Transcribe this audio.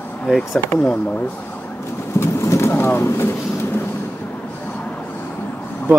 except for lawnmowers.